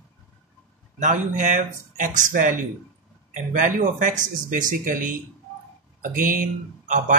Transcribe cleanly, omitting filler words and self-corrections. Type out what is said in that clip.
Now you have x value, and value of x is basically again a